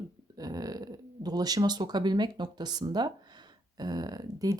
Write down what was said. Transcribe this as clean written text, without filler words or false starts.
dolaşıma sokabilmek noktasında dediğim